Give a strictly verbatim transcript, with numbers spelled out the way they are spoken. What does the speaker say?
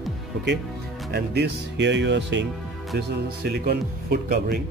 Okay, and this here you are seeing, this is a silicone foot covering.